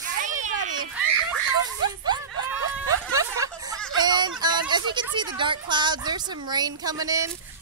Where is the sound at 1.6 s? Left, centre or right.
Centre.